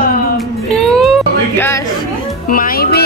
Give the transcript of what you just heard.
Oh my gosh. Mai.